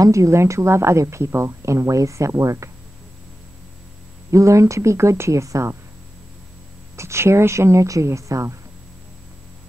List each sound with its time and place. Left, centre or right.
0.0 s a woman's voice: right
4.3 s a woman's voice: right
7.0 s a woman's voice: right